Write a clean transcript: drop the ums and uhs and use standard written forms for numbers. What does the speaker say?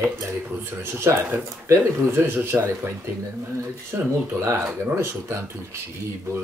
È la riproduzione sociale. Per riproduzione sociale qua intendo, ma una definizione molto larga, non è soltanto il cibo,